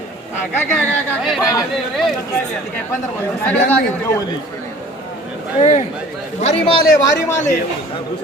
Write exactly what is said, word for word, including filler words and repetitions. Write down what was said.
भारी माल आहे, भारी माल आहे.